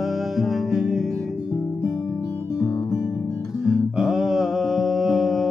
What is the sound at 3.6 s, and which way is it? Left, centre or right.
Music, centre.